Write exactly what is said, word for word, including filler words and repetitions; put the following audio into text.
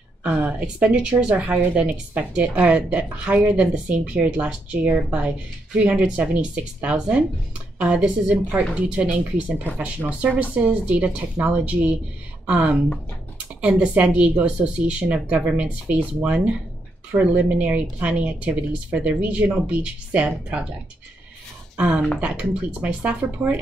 Uh, expenditures are higher than expected, uh, th- higher than the same period last year by three hundred seventy-six thousand. Uh, this is in part due to an increase in professional services, data technology, um, and the San Diego Association of Governments Phase One preliminary planning activities for the Regional Beach Sand Project. Um, that completes my staff report.